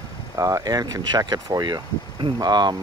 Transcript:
And can check it for you.